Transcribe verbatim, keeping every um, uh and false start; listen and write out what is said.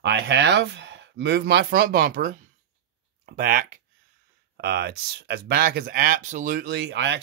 I have moved my front bumper back. Uh, it's as back as absolutely. I